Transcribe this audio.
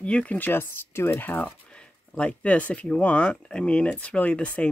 You can just do it how like this if you want. I mean, it's really the same.